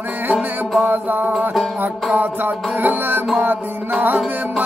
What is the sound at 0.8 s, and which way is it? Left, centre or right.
Music, right.